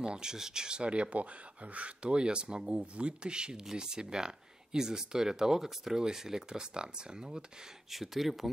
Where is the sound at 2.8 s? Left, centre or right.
Right.